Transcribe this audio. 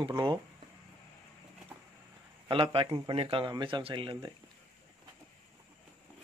பண்ணுவோம். நல்லா பேக்கிங் பண்ணியிருக்காங்க அமேசான் சைட்லேருந்து.